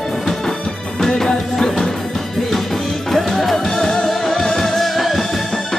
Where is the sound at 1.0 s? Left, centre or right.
Centre.